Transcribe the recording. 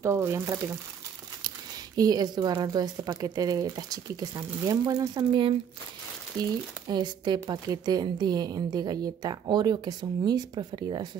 Todo bien rápido. Y estoy agarrando este paquete de galletas Chiqui que están bien buenas también. Y este paquete de galleta Oreo, que son mis preferidas.